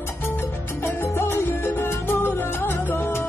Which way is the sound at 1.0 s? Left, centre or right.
Left.